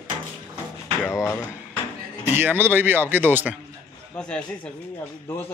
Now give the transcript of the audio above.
क्या बात है। ये अहमद भाई भी आपके दोस्त हैं? बस ऐसे ही सर, अभी दोस्त।